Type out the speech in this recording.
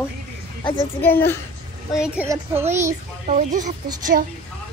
It's gonna lead to the police, but we just have to show.